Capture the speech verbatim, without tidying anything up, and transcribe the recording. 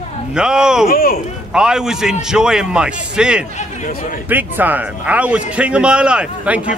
No. No. I was enjoying my sin. That's right. Big time. I was king of my life. Thank you.